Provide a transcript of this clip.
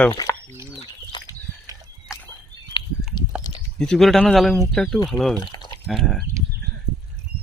নিচু করে টানো জালের মুখটা একটু ভালো হবে। হ্যাঁ।